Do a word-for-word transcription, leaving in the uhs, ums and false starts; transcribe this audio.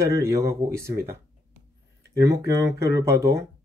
를 이어가고 있습니다. 일목균형표를 봐도.